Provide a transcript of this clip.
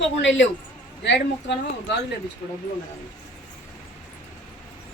పోకుండా వెళ్ళావు. జైడు ముక్కను గాజులు వేయించుకో, డబ్బులు ఉన్నాయి.